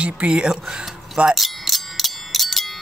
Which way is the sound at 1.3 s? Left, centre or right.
Centre.